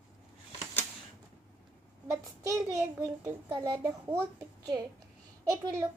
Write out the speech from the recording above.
But still we are going to color the whole picture. It will look